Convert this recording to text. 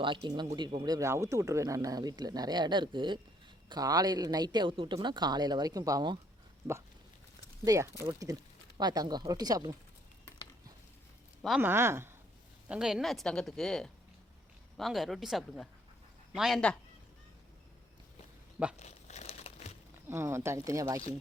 வாக்கிங்லாம் கூட்டிகிட்டு போக முடியாது. அவுத்து விட்ருவேன் நான். வீட்டில் நிறையா இடம் இருக்குது. காலையில் நைட்டே அவுத்து விட்டோம்னா காலையில் வரைக்கும் பாவம். வா இந்தையா ரொட்டி தின்னு வா தங்கம், ரொட்டி சாப்பிடுங்க. வாமா தங்கம், என்னாச்சு தங்கத்துக்கு? வாங்க ரொட்டி சாப்பிடுங்க. மாயந்தா வா. தனித்தனியாக வாக்கிங்.